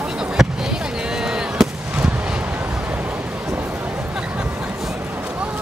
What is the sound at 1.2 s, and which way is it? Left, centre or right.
Fireworks, centre.